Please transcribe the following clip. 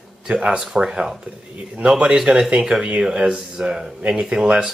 to ask for help. Nobody's going to think of you as anything less.